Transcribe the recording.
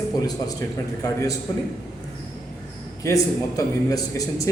Police వారు statement record చేసుకుని case మొత్తం ఇన్వెస్టిగేషన్.